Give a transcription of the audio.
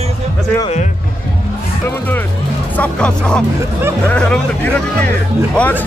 안녕하세요. 예. 여러분들 쌉가 쌉. 예, 여러분들 미라지님. 아.